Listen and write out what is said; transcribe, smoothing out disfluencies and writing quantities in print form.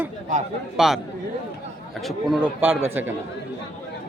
পার। 115 পার বেচা কেনা।